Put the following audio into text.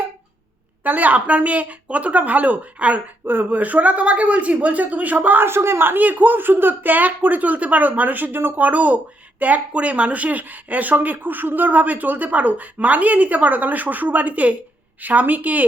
তাহলে আপনার মেয়ে কতটা ভালো। আর সোনা তোমাকে বলছি, বলছে তুমি সবার সঙ্গে মানিয়ে খুব সুন্দর ত্যাগ করে চলতে পারো, মানুষের জন্য করো, ত্যাগ করে মানুষের সঙ্গে খুব সুন্দরভাবে চলতে পারো, মানিয়ে নিতে পারো। তাহলে শ্বশুরবাড়িতে স্বামীকে।